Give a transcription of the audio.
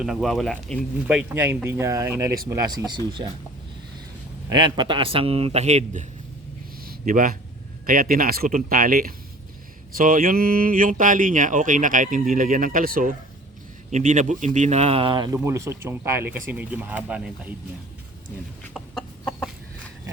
Nagwawala. Invite niya, hindi niya inalis mula sisiw siya. Ayan, pataas ang tahid. 'Di ba? Kaya tinaas ko tong tali. So, yung tali niya, okay na kahit hindi lagyan ng kalso. Hindi na lumulusot yung tali kasi medyo mahaba na yung tahid niya. Ayan.